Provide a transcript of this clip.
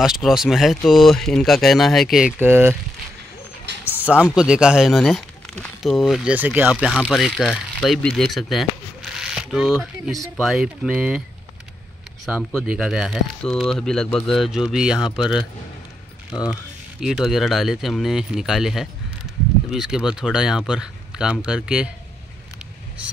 Last cross में है। तो इनका कहना है कि एक सांप को देखा है इन्होंने। तो जैसे कि आप यहाँ पर एक पाइप भी देख सकते हैं, तो इस पाइप में सांप को देखा गया है। तो अभी लगभग जो भी यहाँ पर ईंट वगैरह डाले थे हमने निकाले हैं। अभी इसके बाद थोड़ा यहाँ पर काम करके।